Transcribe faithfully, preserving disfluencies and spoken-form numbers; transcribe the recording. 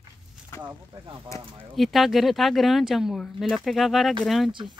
Ah, vou pegar uma vara maior. E tá, tá grande, amor. Melhor pegar a vara grande.